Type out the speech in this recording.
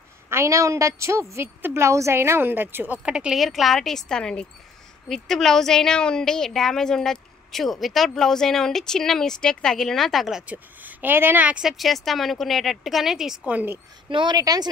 అయినా ఉండొచ్చు, with blouse అయినా ఉండొచ్చు. ఒక్కటి క్లియర్ క్లారిటీ ఇస్తానండి. విత్ బ్లౌజ్ అయినా ఉండి డ్యామేజ్ ఉండొచ్చు, వితౌట్ బ్లౌజ్ అయినా ఉండి చిన్న మిస్టేక్ తగిలినా తగలచ్చు. ఏదైనా యాక్సెప్ట్ చేస్తాం అనుకునేటట్టుగానే తీసుకోండి. No returns.